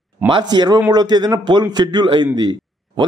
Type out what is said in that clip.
మార్చి 23వ తేదీన polling schedule అయింది.